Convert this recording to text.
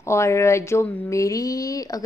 और जो मेरी अगर।